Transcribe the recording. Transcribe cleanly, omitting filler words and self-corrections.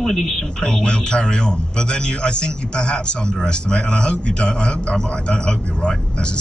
Release some prisoners. Or we'll carry on. But then I think you perhaps underestimate, and I hope you don't. I don't hope you're right necessarily.